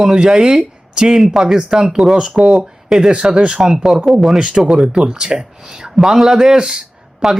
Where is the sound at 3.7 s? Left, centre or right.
Centre.